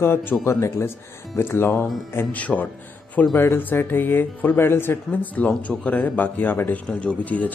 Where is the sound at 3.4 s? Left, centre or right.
Left.